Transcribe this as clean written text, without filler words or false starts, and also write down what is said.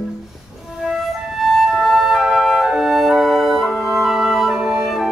(no speech)